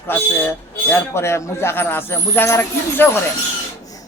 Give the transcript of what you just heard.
আছে, এরপরে মুজাকারা আছে। মুজাকারা কি বিষয় করে?